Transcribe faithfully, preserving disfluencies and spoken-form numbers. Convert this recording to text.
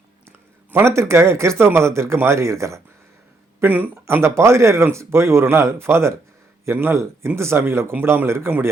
பணத்திற்காக கிறிஸ்தவ மதத்திற்கு மாறி இருக்கிறார். பின் அந்த பாதிரியாரிடம் போய் ஒரு நாள், ஃபாதர், என்னால் இந்து சாமிகளை கும்பிடாமல் இருக்க முடியாது.